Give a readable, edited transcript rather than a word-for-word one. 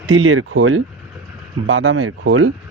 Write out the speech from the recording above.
তিলের খোল, বাদামের খোল।